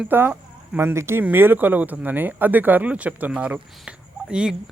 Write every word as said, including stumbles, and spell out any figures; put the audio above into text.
మందికి మేలు కలుగుతుందని అధికారులు చెప్తున్నారు. ఈ.